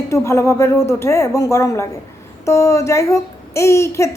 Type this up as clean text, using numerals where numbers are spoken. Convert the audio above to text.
একটু ভালোভাবে রোদ ওঠে এবং গরম লাগে। তো যাই হোক, এই ক্ষেত্রে।